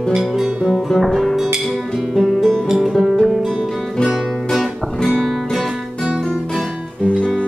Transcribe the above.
(no speech)